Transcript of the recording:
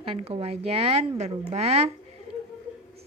Ke wajan berubah.